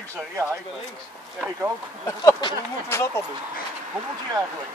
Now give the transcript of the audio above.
Ja, ik ben links. Ja, ik ook. Hoe moeten we dat dan doen? Hoe moet je eigenlijk?